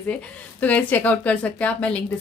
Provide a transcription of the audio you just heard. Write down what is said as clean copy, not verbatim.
तो guys checkout कर सकते हैं आप, मैं लिंक।